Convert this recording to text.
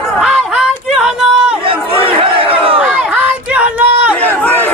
High high কি হলো? High high কি হলো?